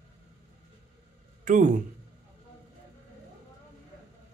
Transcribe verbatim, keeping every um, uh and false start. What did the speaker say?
two.